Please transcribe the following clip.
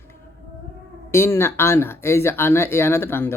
ইন্না আনা, এই যে আনা, এই আনাতে টান।